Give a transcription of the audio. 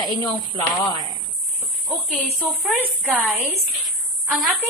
Inyong flour. Okay, so first guys, ang ating